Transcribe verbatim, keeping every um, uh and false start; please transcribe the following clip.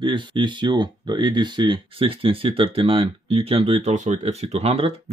This E C U, the E D C sixteen C thirty-nine, you can do it also with F C two hundred.